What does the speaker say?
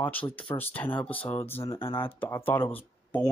Watched like the first 10 episodes, and I thought it was boring.